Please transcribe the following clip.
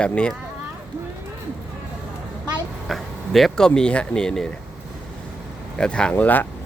แบบนี้ ไป อ่ะเดฟก็มีฮะนี่นี่ กระถางละ